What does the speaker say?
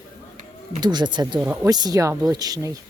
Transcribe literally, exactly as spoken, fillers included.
Дуже це дорого. Ось яблучний.